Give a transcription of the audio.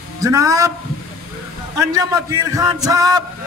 جناب انجم عقیل خان صاحب۔